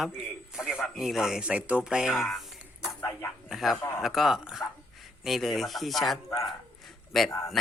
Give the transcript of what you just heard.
นี่เลยใส่ตัวแปลง นะครับ แล้วก็ นี่เลยที่ชาร์จ แบตใน